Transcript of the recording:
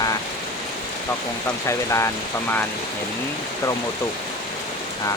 ก็คงต้องใช้เวลาประมาณเห็นกรมอุตุ